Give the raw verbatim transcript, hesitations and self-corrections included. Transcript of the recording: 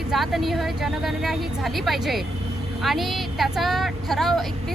जातनिहाय जनगणना ही झाली पाहिजे आणि त्याचा ठराव एकतीस.